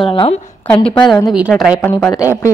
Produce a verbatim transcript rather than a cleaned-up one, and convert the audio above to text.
சொல்லலாம். கண்டிப்பாக இதை வந்து வீட்டில் ட்ரை பண்ணி பார்த்துட்டு எப்படி